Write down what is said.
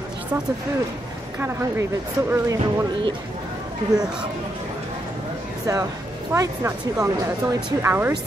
There's lots of food. I'm kind of hungry, but it's so early I don't want to eat. Ugh. So, flight's not too long though. It's only 2 hours.